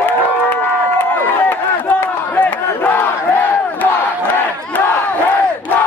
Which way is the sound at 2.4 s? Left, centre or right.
Left.